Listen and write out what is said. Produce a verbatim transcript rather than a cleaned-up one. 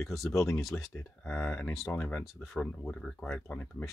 Because the building is listed, uh, and installing vents at the front would have required planning permission.